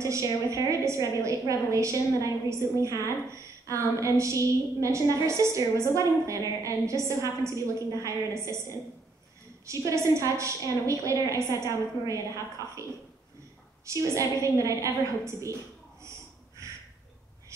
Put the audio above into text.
To share with her this revelation that I recently had, and she mentioned that her sister was a wedding planner and just so happened to be looking to hire an assistant. She put us in touch, and a week later I sat down with Maria to have coffee. She was everything that I'd ever hoped to be.